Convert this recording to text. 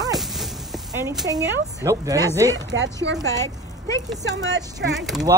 All right. Anything else? Nope, that is it. That's your bag. Thank you so much, Trey. You